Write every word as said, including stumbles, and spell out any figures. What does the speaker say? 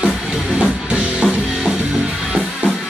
(no speech)